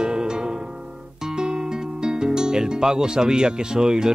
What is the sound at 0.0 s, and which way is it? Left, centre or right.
Music, right.